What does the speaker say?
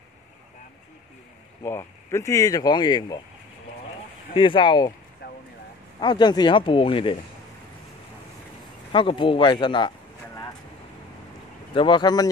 3-4 ปี บ่ เป็นที่เจ้าของเองบ่ ที่เช่า เช่านี่ล่ะ เอ้า จั่งซี้เฮาปลูกนี่เด้ เฮาก็ปลูกไว้ซั่นล่ะ นั่นล่ะ แต่ว่าคันมัน